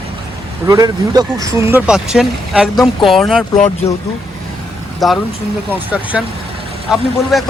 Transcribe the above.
রোডের ভিউটা খুব সুন্দর পাচ্ছেন, একদম কর্নার প্লট যেহেতু, দারুণ সুন্দর কনস্ট্রাকশন। আপনি বলবো একবার।